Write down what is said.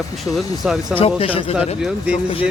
Yapmış oluruz. Musa abi sana bol Çok teşekkür ederim. şanslar diliyorum. Çok Denizli'ye.